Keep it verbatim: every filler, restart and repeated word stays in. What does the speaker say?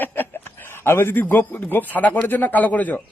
আর বলছি তুই গোপ গোপ সাদা করেছো না কালো করেছো?